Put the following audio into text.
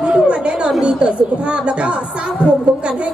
ทุกวันแน่นอนดีต่อสุขภาพ แล้วก็สร้างภูมิคุ้มกันให้